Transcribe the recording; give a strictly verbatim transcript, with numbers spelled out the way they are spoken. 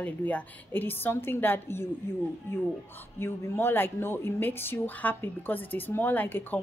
Hallelujah. It is something that you you you you'll be more like, no, it makes you happy because it is more like a